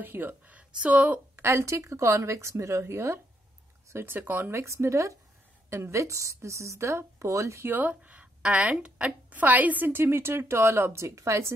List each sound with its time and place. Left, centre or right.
0.0 s a woman's voice: right
1.3 s a woman's voice: right
3.9 s speech: right
4.5 s a woman's voice: right
7.6 s a woman's voice: right
7.9 s a sound: right
8.5 s a woman's voice: right